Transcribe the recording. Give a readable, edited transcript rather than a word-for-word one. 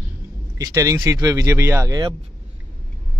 Steering seat पे विजय भैया आ गए अब।